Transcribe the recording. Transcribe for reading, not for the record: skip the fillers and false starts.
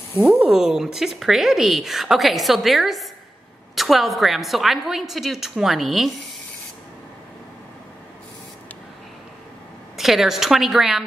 Ooh, she's pretty. Okay, so there's 12 grams. So I'm going to do 20. Okay, there's 20 grams.